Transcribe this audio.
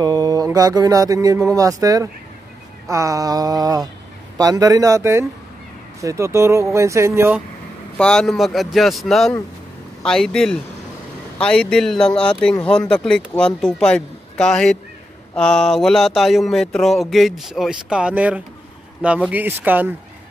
So, ang gagawin natin ngayon mga master, paandarin natin. So, ituturo ko ngayon sa inyo paano mag-adjust ng idle ng ating Honda Click 125 kahit wala tayong metro o gauge o scanner na magi-scan.